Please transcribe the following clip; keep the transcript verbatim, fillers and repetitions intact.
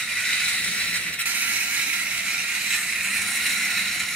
(no speech)